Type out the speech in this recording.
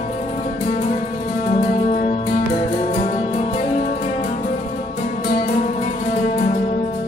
(no speech)